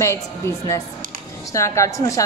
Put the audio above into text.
Մեծ բիզնես։ Շնորհակալություն։